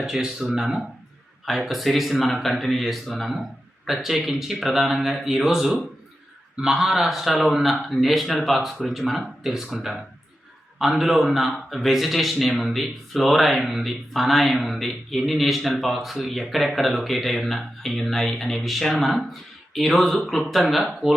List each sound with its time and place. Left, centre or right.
0.0 s speech: centre